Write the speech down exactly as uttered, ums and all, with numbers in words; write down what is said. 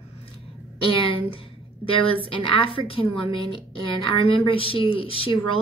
And there was an African woman, and I remember she, she rolled.